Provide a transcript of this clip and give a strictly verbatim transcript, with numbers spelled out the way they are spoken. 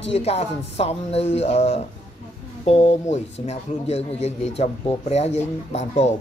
ជាការសន្សំនៅពរមួយសម្រាប់ខ្លួនយើង។ យើងនិយាយចំពោះព្រះ យើងបានពរ។